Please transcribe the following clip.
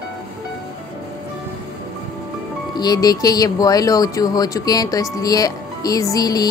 ये देखिए ये बॉयल हो चुके हैं, तो इसलिए इजीली।